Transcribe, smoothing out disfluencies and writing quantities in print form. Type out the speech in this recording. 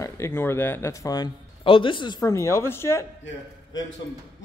Ignore that, that's fine. Oh, this is from the Elvis jet? Yeah, and some.